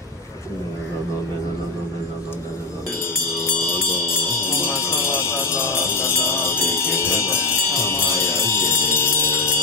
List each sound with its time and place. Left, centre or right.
3.3 s mantra: left